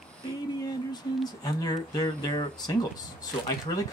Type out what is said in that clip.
Baby Andersons, and they're singles. So I really